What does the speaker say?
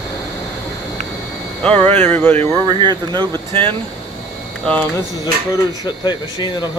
All right, everybody, we're over here at the Nova 10. This is a prototype machine that I'm